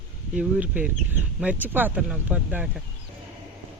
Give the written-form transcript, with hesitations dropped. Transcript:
ఈ ఊరి పేరు మర్చిపోతున్నాం పొద్దాక.